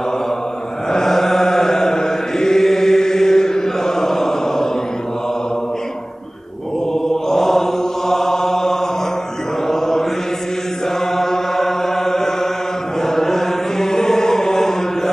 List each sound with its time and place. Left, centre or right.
0.9 s mantra: centre
6.9 s mantra: centre
11.1 s chant: centre